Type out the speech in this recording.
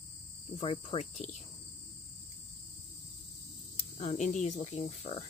Very pretty. Indy is looking for